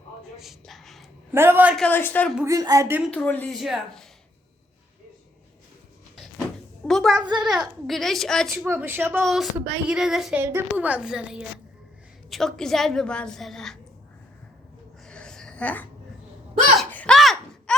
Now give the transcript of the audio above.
Merhaba arkadaşlar, bugün Erdem'i trolleyeceğim. Bu manzara güneş açmamış ama olsun, ben yine de sevdim bu manzarayı. Çok güzel bir manzara. Ha? Ha!